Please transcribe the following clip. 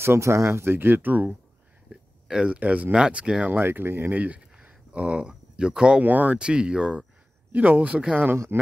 Sometimes they get through as not scam likely, and they your car warranty or, you know, some kind of